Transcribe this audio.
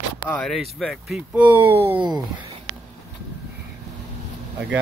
All right, HVAC people. I got